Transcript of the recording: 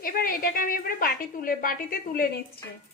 এবার এটাকে আমি এবারে বাটিতে তুলে নিচ্ছি।